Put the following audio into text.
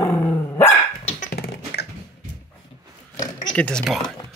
Get this boy.